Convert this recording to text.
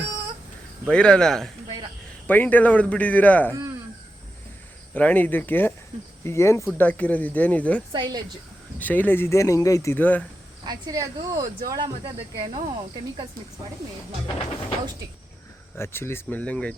ಬೈರಾನ? Byra. Paint ಎಲ್ಲ ಹೊಡೆದು ಬಿಟ್ಟಿದ್ದೀರಾ ರಾಣಿ. ಇದಕ್ಕೆ ಈಗ ಏನು ಫುಡ್ ಹಾಕಿರೋದು? ಇದೇನಿದು? ಸೈಲೇಜ್. ಶೈಲೇಜ್. ಇದೇನು ಹಿಂಗೈತಿದು? ಆಕ್ಚುಲಿ ಅದು ಜೋಳ ಮತ್ತೆ ಅದಕ್ಕೇನೋ ಕೆಮಿಕಲ್ಸ್ ಮಿಕ್ಸ್ ಮಾಡಿ ಮೇಡ್ ಮಾಡಿರೋದು ಔಷಧಿ. ಆ್ಯಕ್ಚುಲಿ ಸ್ಮೆಲ್ ಹೆಂಗೈತೆ.